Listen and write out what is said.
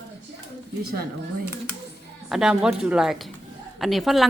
This one, oh wait. Adam, what you like? อันนี้ฝรั่ง